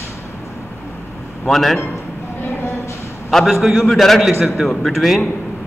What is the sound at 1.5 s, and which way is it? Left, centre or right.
Speech, centre.